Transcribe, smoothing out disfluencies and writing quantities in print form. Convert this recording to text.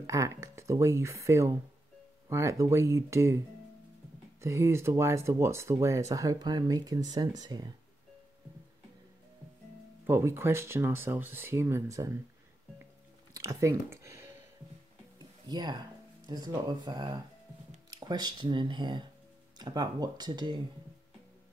Act, the way you feel, right? The way you do. The who's, the why's, the what's, the where's. I hope I'm making sense here. But we question ourselves as humans, and I think, yeah, there's a lot of questioning here about what to do.